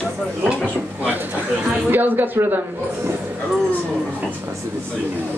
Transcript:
Girls Got Rhythm.